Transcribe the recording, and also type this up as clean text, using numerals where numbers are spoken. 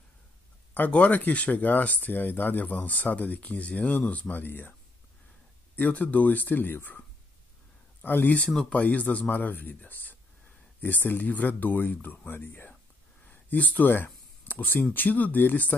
Agora que chegaste à idade avançada de 15 anos, Maria, eu te dou este livro, Alice no País das Maravilhas. Este livro é doido, Maria. Isto é, o sentido dele está